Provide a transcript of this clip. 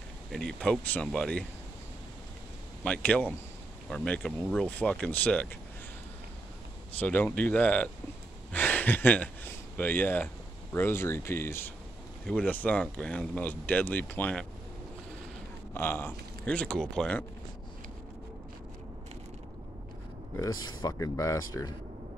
And you poke somebody, might kill them or make them real fucking sick. So don't do that. But yeah, rosary peas. Who would have thunk, man? The most deadly plant. Here's a cool plant. This fucking bastard.